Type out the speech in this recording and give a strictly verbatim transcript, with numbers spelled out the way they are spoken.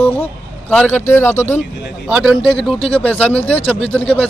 लोगों को कार्य करते हैं रातों दिन, आठ घंटे की ड्यूटी के पैसा मिलते हैं, छब्बीस दिन के पैसे।